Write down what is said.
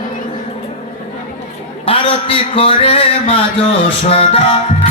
আরতি করে মা যশোদা।